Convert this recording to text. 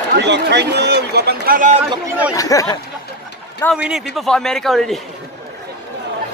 We got China, we got Bangala, we got Pinoy. Now we need people from America already.